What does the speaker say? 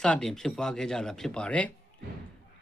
စတင်ဖြစ်ပွားခဲ့ကြတာဖြစ်ပါတယ်။